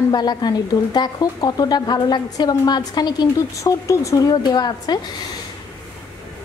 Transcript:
বালা কানের দুল। দেখো কতটা ভালো লাগছে এবং মাঝখানে কিন্তু ছোট্ট ঝুড়িও দেওয়া আছে।